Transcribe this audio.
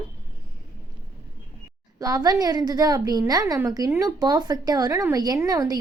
அவன் இருந்தது அப்படின்னா நமக்கு இன்னும் பர்ஃபெக்டாக வரும். நம்ம எண்ணெய் வந்து.